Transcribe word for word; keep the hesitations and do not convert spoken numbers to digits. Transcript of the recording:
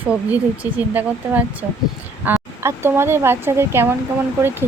সবজি ধুচ্ছি, চিন্তা করতে পারছো? আর তোমাদের বাচ্চাদের কেমন কেমন করে।